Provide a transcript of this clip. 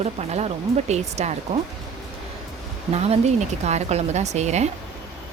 பண்ணலாம், ரொம்ப டேஸ்ட்டாக இருக்கும். நான் வந்து இன்றைக்கி காரக்குழம்பு தான் செய்கிறேன்.